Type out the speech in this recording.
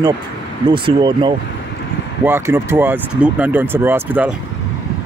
Up Lucea Road now, walking up towards Luton and Dunstable Hospital.